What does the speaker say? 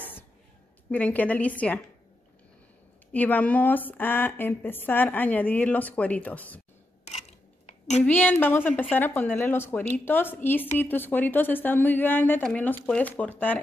Miren qué delicia. Y vamos a empezar a añadir los cueritos. Muy bien, vamos a empezar a ponerle los cueritos. Y si tus cueritos están muy grandes, también los puedes cortar.